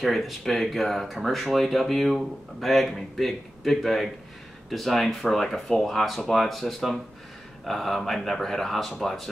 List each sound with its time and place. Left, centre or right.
0.0 s speech: centre